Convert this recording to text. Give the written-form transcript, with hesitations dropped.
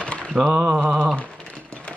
Oh.